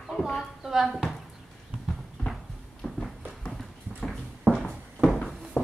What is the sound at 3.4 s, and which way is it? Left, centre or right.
Clip-clop, centre.